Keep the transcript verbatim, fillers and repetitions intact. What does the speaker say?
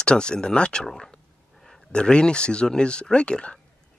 Instance, in the natural, the rainy season is regular.